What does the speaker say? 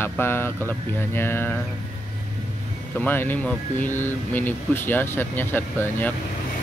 Apa kelebihannya? Cuma ini mobil minibus ya, setnya set banyak.